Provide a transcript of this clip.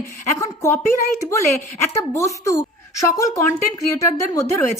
এখন কপিরাইট বলে একটা বস্তু সকল কন্টেন্ট ক্রিয়েটরদের মধ্যে রয়েছে।